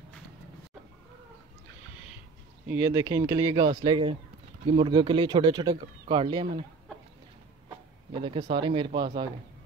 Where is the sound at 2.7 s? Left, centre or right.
Centre.